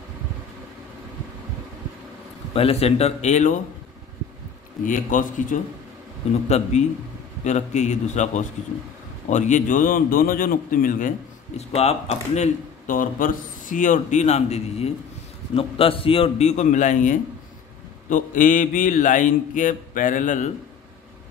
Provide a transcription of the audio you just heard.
पहले सेंटर ए लो, ये कौस खींचो, तो नुक्ता बी पे रख के ये दूसरा कौस खींचो, और ये जो दोनों जो नुक्ते मिल गए इसको आप अपने तौर पर सी और डी नाम दे दीजिए। नुक्ता सी और डी को मिलाएंगे तो A B line के पैरेलल।